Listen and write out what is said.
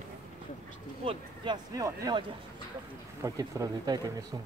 Вот, Диас, слева, лево, Диас. Пакет разлетай, Комиссун.